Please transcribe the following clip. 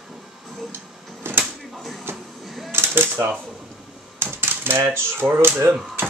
Good stuff. Match 4 goes to him.